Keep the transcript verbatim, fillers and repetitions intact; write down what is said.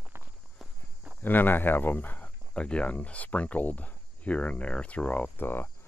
And then I have them, again, sprinkled here and there throughout the